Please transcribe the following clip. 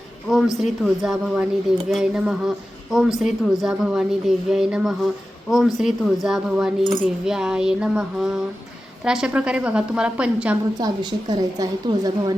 ओम श्री तुळजाभवानी देव्याय नमः. ओम श्री तुळजाभवानी देव्याय नमः. ओम श्री तुळजाभवानी देव्याय नमः. तर अशा प्रकारे बघा, तुम्हाला पंचामृतचा अभिषेक करायचा आहे तुळजाभवानी.